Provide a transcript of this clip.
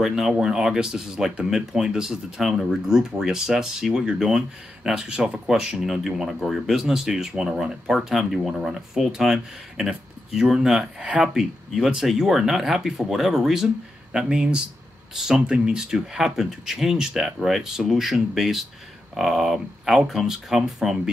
Right now we're in August. This is like the midpoint. This is the time to regroup, reassess, see what you're doing, and ask yourself a question. You know, do you want to grow your business? Do you just want to run it part-time? Do you want to run it full-time? And if you're not happy, let's say you are not happy for whatever reason, that means something needs to happen to change that, right? Solution-based outcomes come from